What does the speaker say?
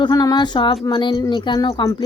উঠোন আমার সব মানে নিকানো কমপ্লিট।